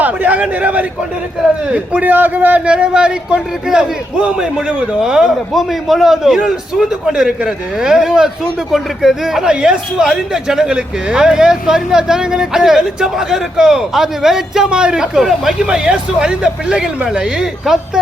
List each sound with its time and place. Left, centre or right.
0.0 s a sound: right
0.6 s a man's voice: right
2.6 s speech: right